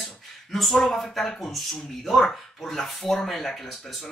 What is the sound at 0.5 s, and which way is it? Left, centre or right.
Speech, centre.